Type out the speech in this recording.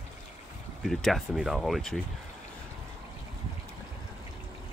Be the death of me, that holly tree.